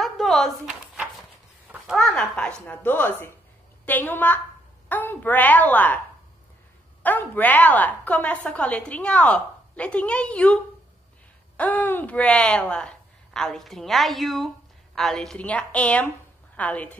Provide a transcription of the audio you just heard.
12. Lá na página 12 tem uma umbrella. Umbrella começa com a letrinha O, letrinha U. Umbrella. A letrinha U, a letrinha M, a letrinha